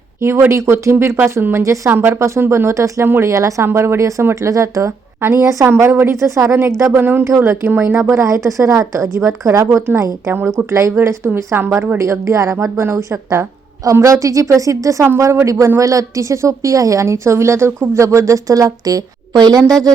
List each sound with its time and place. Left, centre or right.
0.2 s speech: right
1.2 s speech: right
1.6 s a woman's voice: right
1.9 s a woman's voice: right
5.6 s speech: right
6.1 s a woman's voice: right
6.9 s speech: right
7.3 s a woman's voice: right
7.6 s a woman's voice: right
10.3 s speech: right
11.5 s speech: right
11.9 s a woman's voice: right